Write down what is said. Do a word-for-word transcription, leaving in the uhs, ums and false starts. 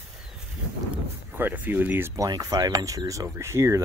Quite a few of these blank five inchers over here.